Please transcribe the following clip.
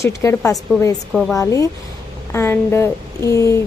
చిటికెడు పసుపు వేసుకోవాలి. అండ్ ఈ